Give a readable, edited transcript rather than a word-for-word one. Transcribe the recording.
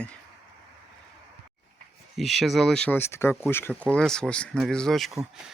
І ще залишилась така кучка колес ось на візочку.